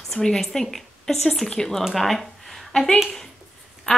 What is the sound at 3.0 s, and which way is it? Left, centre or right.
Speech, centre.